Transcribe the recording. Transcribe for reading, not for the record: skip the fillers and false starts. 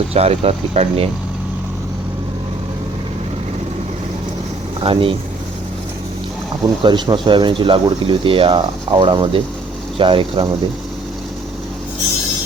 4 एकरातली काढणी आहे आणि आपण करिश्मा सोयाबीनची लागवड केली होती या आवडामध्ये 4 एकरामध्ये.